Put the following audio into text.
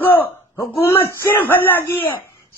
हुकूमत सिर्फ अल्लाह की है।